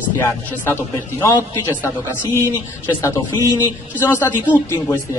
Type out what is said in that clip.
Questi anni. C'è stato Bertinotti, c'è stato Casini, c'è stato Fini, ci sono stati tutti in questi